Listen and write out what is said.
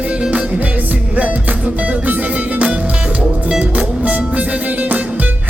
Neresinden tutup da düzeleyim? Ortalık olmuşum düzeneyim.